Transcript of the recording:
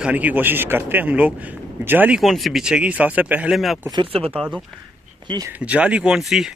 दिखाने की कोशिश करते हैं हम लोग जाली कौन सी बिछेगी। सबसे पहले मैं आपको फिर से बता दूं कि जाली कौन सी।